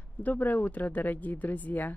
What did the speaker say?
Доброе утро, дорогие друзья!